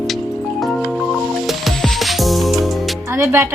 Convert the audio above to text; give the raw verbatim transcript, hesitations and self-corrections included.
আমাদের ব্যাটার।